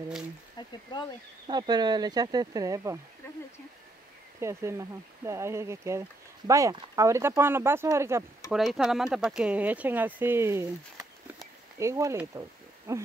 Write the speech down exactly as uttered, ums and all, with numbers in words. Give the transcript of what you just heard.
Hay que probe. No, pero le echaste trepa. Tres leches. Sí, así mejor. Ahí es que quede. Vaya, ahorita pongan los vasos, Erika. Por ahí está la manta para que echen así. Igualito.